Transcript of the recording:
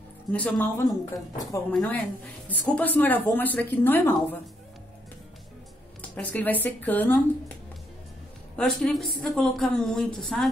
Não é malva nunca. Desculpa, mas não é. Desculpa, senhora Avon, mas isso daqui não é malva. Parece que ele vai secando. Eu acho que nem precisa colocar muito, sabe?